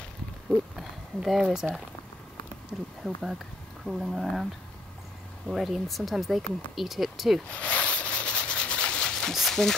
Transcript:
Ooh, and there is a little pillbug crawling around already, and sometimes they can eat it too. Sprinkle